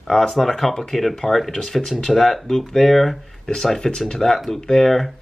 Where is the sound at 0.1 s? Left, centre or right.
Centre.